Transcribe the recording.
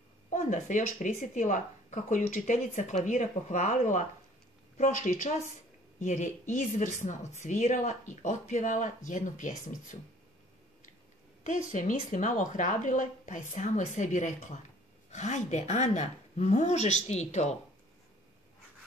Onda se još prisjetila kako je učiteljica klavira pohvalila prošli čas jer je izvrsno odsvirala i otpjevala jednu pjesmicu. Te su je misli malo ohrabrile, pa je samoj sebi rekla: Hajde, Ana, možeš ti to!